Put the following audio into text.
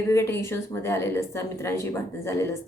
वेगवेगळ्या टेन्शन्समध्ये आलेले असतात, मित्रांशी भांडण झालेलं असतं.